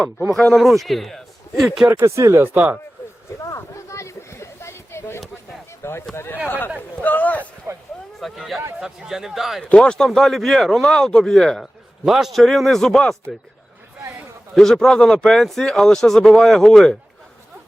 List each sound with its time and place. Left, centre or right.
0.5 s speech: centre
1.9 s speech: right
2.4 s speech: right
3.5 s a sound: left
5.8 s speech: left
7.7 s speech: right
8.2 s speech: centre
9.7 s speech: centre
14.5 s speech: centre